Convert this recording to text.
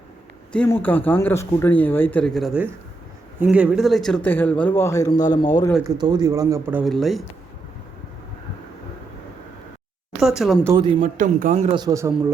திமுக காங்கிரஸ் கூட்டணியை வைத்திருக்கிறது. இங்கே விடுதலை சிறுத்தைகள் வலுவாக இருந்தாலும் அவர்களுக்கு தொகுதி வழங்கப்படவில்லை. விருத்தாச்சலம் தொகுதி மட்டும் காங்கிரஸ் வசம் உள்ளது.